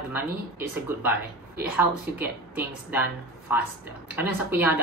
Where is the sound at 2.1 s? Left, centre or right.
Centre.